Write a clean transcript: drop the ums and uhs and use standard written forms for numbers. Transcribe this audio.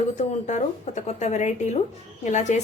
అడుగుతూ ఉంటారు కొత్త కొత్త వెరైటీలు ఇలా చేసి.